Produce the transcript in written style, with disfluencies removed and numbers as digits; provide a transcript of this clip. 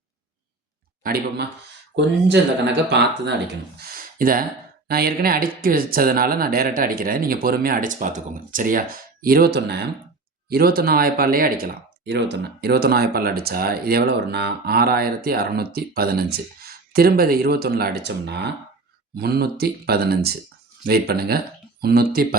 அடிப்போமா? கொஞ்சம் இந்த கணக்கை பார்த்து தான் அடிக்கணும். இதை நான் ஏற்கனவே அடிக்க வச்சதுனால நான் டேரெக்டாக அடிக்கிறேன். நீங்கள் பொறுமையாக அடித்து பார்த்துக்கோங்க. சரியா? 21 21 வாய்ப்பாலேயே அடிக்கலாம். 21 21 வாய்ப்பால் அடித்தா இது எவ்வளோ வரும்னா 6615. திரும்ப இதை 21இல் அடித்தோம்னா 315. வெயிட் பண்ணுங்கள். 310.